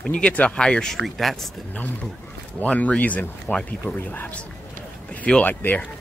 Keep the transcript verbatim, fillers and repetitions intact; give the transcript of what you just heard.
When you get to a higher street, that's the number one reason why people relapse. They feel like they're